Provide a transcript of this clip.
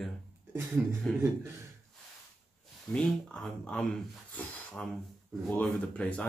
Me, I'm all over the place.